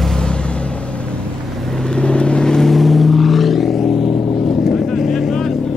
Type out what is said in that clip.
(no speech)